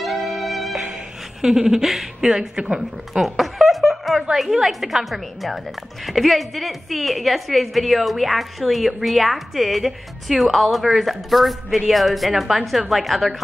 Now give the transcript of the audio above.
He likes to come for me. Oh. I was like, he likes to come for me. No, no, no. If you guys didn't see yesterday's video, we actually reacted to Oliver's birth videos and a bunch of other